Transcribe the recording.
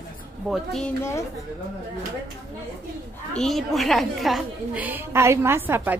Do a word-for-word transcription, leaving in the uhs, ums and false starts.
Botines. Y por acá hay más zapatitos.